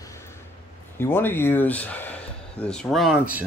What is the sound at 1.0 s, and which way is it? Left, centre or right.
Speech, centre.